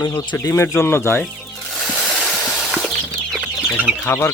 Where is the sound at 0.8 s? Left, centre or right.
Left.